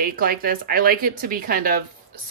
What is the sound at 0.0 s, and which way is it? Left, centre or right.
Speech, right.